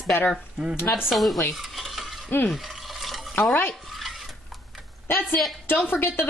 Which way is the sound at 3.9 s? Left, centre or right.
Centre.